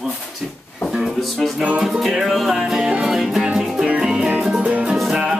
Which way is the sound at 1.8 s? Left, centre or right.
Centre.